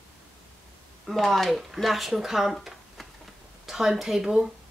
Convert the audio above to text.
My national camp timetable.